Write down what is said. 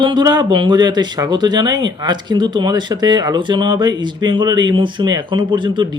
বন্ধুরা, বঙ্গজয়তে স্বাগত জানাই। আজ কিন্তু তোমাদের সাথে আলোচনা হবে ইস্টবেঙ্গলের এই মরশুমে এখনও পর্যন্ত।